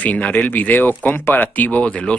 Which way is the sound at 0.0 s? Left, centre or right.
Left.